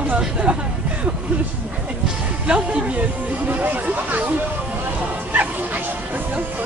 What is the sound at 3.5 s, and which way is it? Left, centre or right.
Speech, right.